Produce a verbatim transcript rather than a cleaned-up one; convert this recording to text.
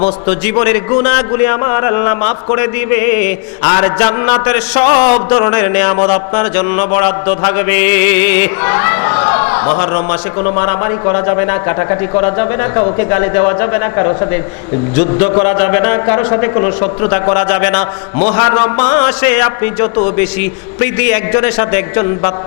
সমস্ত জীবনের গুনাহগুলি আমার আল্লাহ মাফ করে দিবে, আর জান্নাতের সব ধরনের নিয়ামত আপনার জন্য বরাদ্দ থাকবে। মহরম মাসে কোনো মারামারি করা যাবে না, কাটাকাটি করা যাবে না, কাউকে গালি দেওয়া যাবে না, কারোর সাথে যুদ্ধ করা যাবে না, কারোর সাথে কোনো শত্রুতা করা যাবে না। মহরম মাসে আপনি যত বেশি প্রীতি একজনের সাথে একজন।